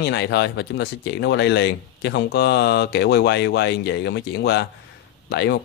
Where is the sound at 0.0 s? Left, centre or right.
Left.